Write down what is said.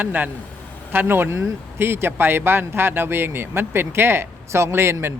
นั่นถนนที่จะไปบ้านธาตุนาเวงเนี่ยมันเป็นแค่2เลนแม่น